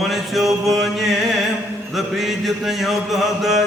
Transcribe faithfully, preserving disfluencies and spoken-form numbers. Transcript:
Молимся об нем, да придет на него благодать.